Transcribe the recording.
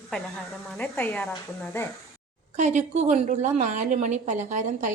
പലഹാരമാണ് തയ്യാറാക്കുന്നത്. കരിക്ക് കൊണ്ടുള്ള 4 മണി പലഹാരം.